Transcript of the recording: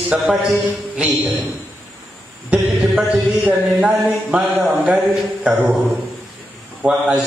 The party leader. Deputy party leader ni nani? Martha Wangari Karua wa.